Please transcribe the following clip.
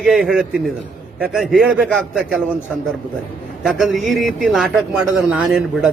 ಹೇಳ್ತೀನಿ ಇದನ್ನು, ಯಾಕಂದ್ರೆ ಹೇಳಬೇಕಾಗ್ತಾ ಕೆಲವೊಂದು ಸಂದರ್ಭದಲ್ಲಿ. ಯಾಕಂದ್ರೆ ಈ ರೀತಿ ನಾಟಕ ಮಾಡಿದ್ರೆ ನಾನೇನು ಬಿಡೋದಿಲ್ಲ.